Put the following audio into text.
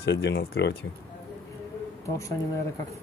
Отдельно открывать их. Потому что они, наверное, как-то.